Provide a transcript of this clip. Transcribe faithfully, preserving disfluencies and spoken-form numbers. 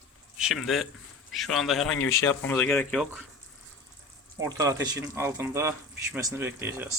Şimdi şu anda herhangi bir şey yapmamıza gerek yok. Orta ateşin altında pişmesini bekleyeceğiz.